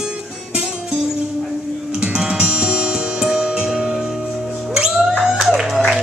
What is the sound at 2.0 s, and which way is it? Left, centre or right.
Music, centre.